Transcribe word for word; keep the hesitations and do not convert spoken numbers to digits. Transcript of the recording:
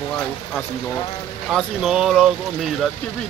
Así no, así no, loco, mira.